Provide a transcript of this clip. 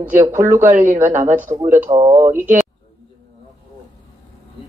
이제 골로 갈 일만 남아서 오히려 더 이게.